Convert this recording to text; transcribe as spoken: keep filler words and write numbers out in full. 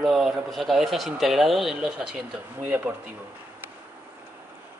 Los reposacabezas integrados en los asientos, muy deportivo.